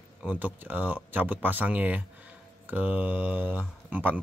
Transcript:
Untuk cabut pasangnya ya ke 4.